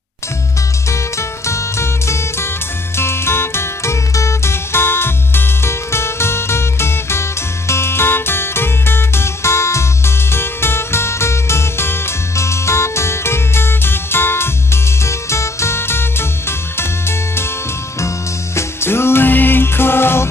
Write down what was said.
Twinkle.